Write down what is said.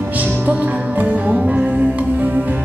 Și tot nu.